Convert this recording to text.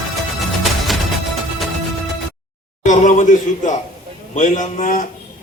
कारणामध्ये सुद्धा महिलांना.